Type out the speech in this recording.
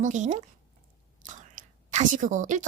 몸무게는 다시 그거.